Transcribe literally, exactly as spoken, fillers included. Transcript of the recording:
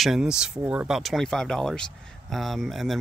For about twenty-five dollars. Um, and then